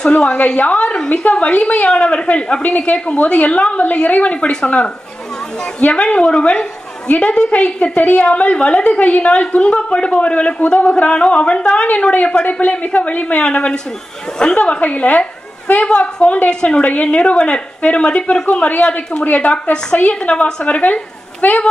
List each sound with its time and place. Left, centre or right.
0.2 s a woman's voice: left
16.8 s a woman's voice: left